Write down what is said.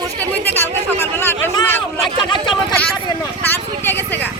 পোস্টের মধ্যে কালকে সকালবেলা 8টার সময় আগুন লাগছে। তার ফুটে গেছে গা।